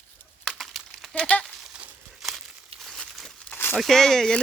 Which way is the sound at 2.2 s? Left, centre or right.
Centre.